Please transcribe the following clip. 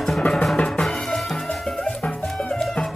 (no speech)